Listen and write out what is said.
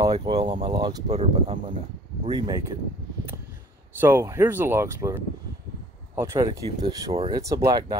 Oil on my log splitter, but I'm gonna remake it. So here's the log splitter. I'll try to keep this short. It's a Black